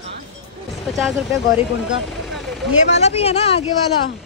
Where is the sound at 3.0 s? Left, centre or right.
Left.